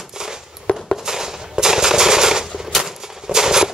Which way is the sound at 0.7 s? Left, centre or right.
Left.